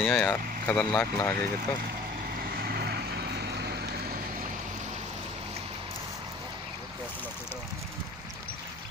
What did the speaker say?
यार खतरनाक नाग है ये तो।